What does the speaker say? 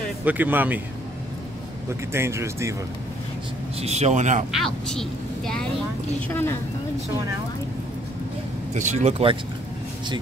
Look at mommy. Look at Dangerous Diva. She's showing out. Ouchie, Daddy. You trying to hug Showing out? Does she look like she